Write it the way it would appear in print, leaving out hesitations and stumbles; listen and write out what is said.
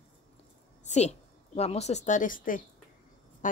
Sí, vamos a estar.